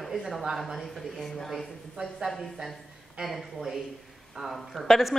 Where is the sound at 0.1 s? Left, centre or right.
Centre.